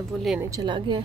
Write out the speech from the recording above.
वो लेने चला गया।